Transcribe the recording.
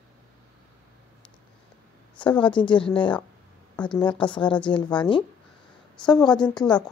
صافي غادي ندير هنايا واحد المعلقة صغيرة ديال ال vanille. صافي غادي نطلع.